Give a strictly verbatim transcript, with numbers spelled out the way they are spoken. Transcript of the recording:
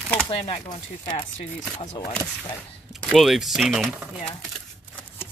Hopefully I'm not going too fast through these puzzle ones, but... Well, they've seen them. Yeah.